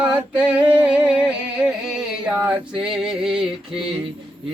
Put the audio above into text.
আছে।